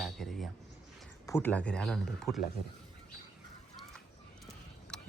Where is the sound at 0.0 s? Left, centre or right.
Centre.